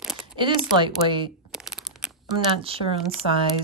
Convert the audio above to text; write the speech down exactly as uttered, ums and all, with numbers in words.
It is lightweight. I'm not sure on size.